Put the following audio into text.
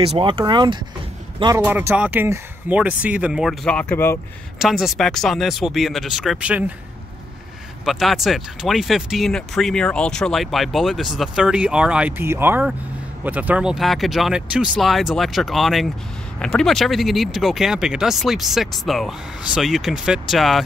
Walk around. Not a lot of talking, more to see than more to talk about. Tons of specs on this will be in the description. But that's it. 2015 Premier Ultralite by Bullet. This is the 30 RIPR with a thermal package on it, two slides, electric awning, and pretty much everything you need to go camping. It does sleep six though, so you can fit